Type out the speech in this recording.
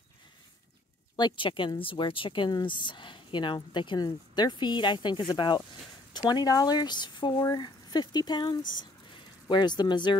Like chickens, where chickens, you know, they can, their feed, I think, is about $20 for 50 pounds, whereas the